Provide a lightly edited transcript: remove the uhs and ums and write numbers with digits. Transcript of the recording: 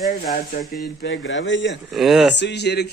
Pegado, só que ele pega grava aí, ó. É. A sujeira que.